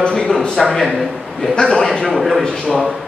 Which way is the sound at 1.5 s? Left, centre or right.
Left.